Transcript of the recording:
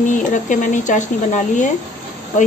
रख के मैंने चाशनी बना ली है। और।